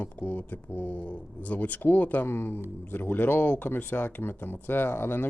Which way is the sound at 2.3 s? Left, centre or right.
Left.